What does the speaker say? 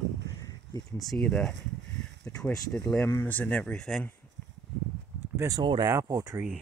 You can see the twisted limbs and everything. This old apple tree.